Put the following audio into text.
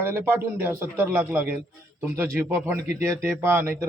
पाठवून द्या, 70 लाख लागेल. तुमचं झिपा फंड किती आहे ते पहा, नाहीतर.